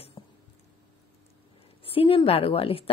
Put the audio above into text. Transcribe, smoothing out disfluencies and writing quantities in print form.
Sin embargo, al estar